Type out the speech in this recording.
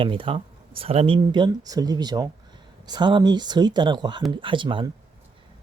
입니다. 사람인변 설립이죠. 사람이 서 있다라고 하지만.